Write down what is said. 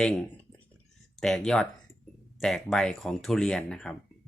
ร่ง แตกยอด แตกใบของทุเรียนนะครับ